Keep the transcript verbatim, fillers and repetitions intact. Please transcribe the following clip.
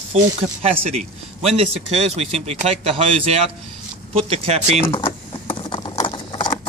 Full capacity. When this occurs, we simply take the hose out, put the cap in,